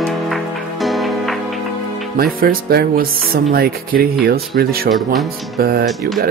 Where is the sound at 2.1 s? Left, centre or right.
Right.